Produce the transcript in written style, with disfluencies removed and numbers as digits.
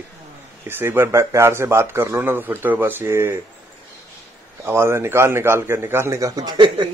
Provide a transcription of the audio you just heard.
इससे एक बार प्यार से बात कर लो ना तो फिर तो बस ये आवाजें निकाल निकाल के निकाल निकाल के।